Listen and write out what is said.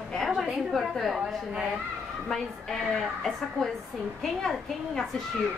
É o mais importante, né? Mas essa coisa assim, quem assistiu